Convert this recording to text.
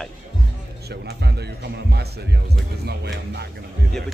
Shit, when I found out you were coming to my city, I was like, there's no way I'm not going to be there.